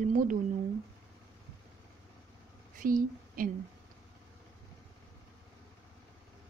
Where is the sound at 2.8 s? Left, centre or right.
Right.